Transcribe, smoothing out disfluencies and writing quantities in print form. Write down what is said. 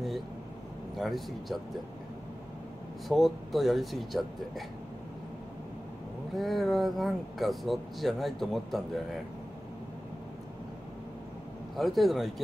になりすぎちゃって、そーっとやりすぎちゃって、俺はなんかそっちじゃないと思ったんだよね。ある程度の勢